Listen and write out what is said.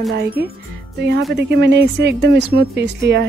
आएगी। तो यहाँ पे देखिए मैंने इसे एकदम स्मूथ पीस लिया है।